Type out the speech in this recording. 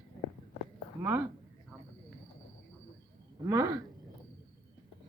அம்மா, அம்மா.